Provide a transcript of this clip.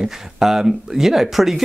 You know, pretty good.